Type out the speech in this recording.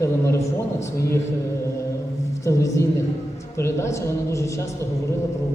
Телемарафонах, своїх телевізійних передачах вона дуже часто говорила про.